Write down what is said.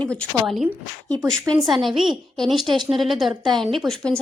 గుచ్చుకోవాలి. ఈ పుష్పిన్స్ అనేవి ఎనీ స్టేషనరీలో దొరుకుతాయండి. పుష్పిన్స్.